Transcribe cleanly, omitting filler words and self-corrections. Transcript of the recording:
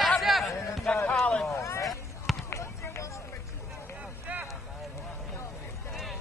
Got Colin.